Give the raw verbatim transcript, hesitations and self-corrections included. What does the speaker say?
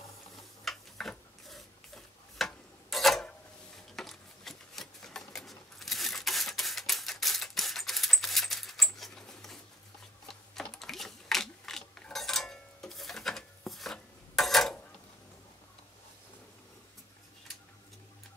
(no speech)